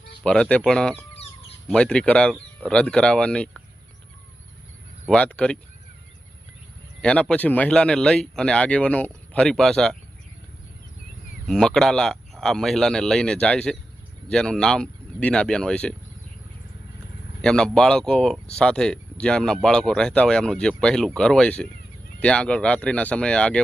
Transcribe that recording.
ભરતે પણ મૈત્રી કરાર રદ કરાવવાની વાત કરી. એના પછી મહિલાને લઈ અને આગેવાનો ફરી પાછા મકડાલા આ મહિલાને લઈને જાય છે, જેનું નામ દીનાબેન હોય છે. એમના બાળકો સાથે જ્યાં એમના બાળકો રહેતા હોય, એમનું જે પહેલું ઘર હોય છે, ત્યાં આગળ રાત્રિના સમયે.